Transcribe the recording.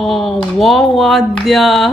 Wow, Adya.